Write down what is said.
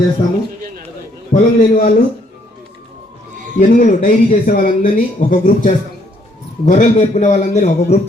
చేస్తాము. పొలం లేని వాళ్ళు ఎనుములు డైరీ చేసే వాళ్ళందరినీ ఒక గ్రూప్ చేస్తాము. గొర్రెలు మేపుకునే వాళ్ళందరినీ ఒక గ్రూప్.